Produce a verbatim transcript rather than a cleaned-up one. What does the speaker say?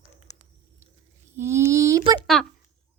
Ii, ah.